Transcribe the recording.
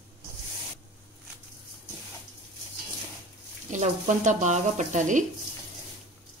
ఇలా ఉప్పు అంతా బాగా పట్టాలి.